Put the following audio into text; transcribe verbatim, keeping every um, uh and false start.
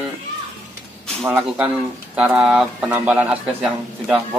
Melakukan cara penambalan asbes yang sudah.